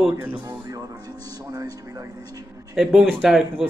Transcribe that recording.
Outros. É bom estar com